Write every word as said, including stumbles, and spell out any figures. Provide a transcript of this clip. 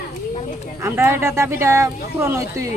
আমরা এটা দাবিটা পূরণ হইতে।